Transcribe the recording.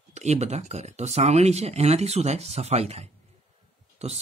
તો એ બધા કરે. તો સાવરણી છે એનાથી શું થાય? સફાઈ થાય. તો.